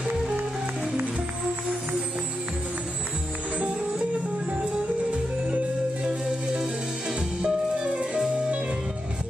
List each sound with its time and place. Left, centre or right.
3.5 s music: right
7.4 s music: right